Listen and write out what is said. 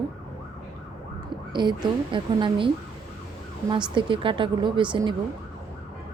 এই তো এখন আমি মাছ থেকে কাঁটাগুলো বেছে নেব।